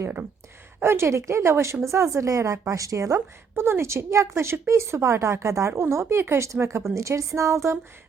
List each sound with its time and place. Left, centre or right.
0.8 s a woman's voice: right
3.2 s a woman's voice: right